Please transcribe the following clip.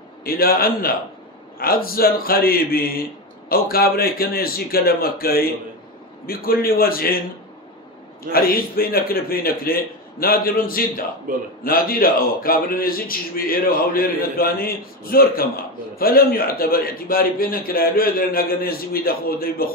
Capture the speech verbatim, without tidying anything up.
إلى أن عجز القريب أو كابري كنيسي كلمكي بكل وجه هل هیچ پێی نەکرێ پێی نەکرێ نادر جدا نادرة أو كابر نزيد شش بي إيرو هولير نتواني زور كما فلم يعتبر اعتباري بين كرا لو يدرن أجا نزيد بيدخو دي.